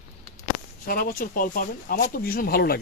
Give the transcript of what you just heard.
সারা বছর ফল পাবেন। আমার তো ভীষণ ভালো লাগে।